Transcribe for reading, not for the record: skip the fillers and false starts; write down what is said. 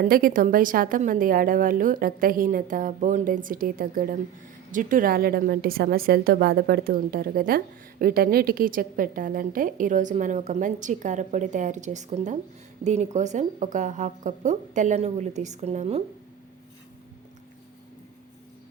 100కి 90% మంది ఆడవాళ్ళు రక్తహీనత, బోన్ డెన్సిటీ తగ్గడం, జుట్టు రాలడం వంటి సమస్యలతో బాధపడుతూ ఉంటారు కదా. వీటన్నిటికీ చెక్ పెట్టాలంటే ఈరోజు మనం ఒక మంచి కారపొడి తయారు చేసుకుందాం. దీనికోసం ఒక హాఫ్ కప్పు తెల్ల నువ్వులు తీసుకున్నాము.